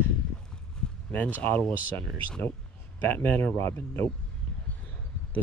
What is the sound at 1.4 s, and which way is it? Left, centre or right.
Speech, left.